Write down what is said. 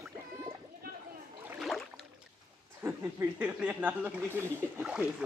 Video না লুঙ্গি গুলি।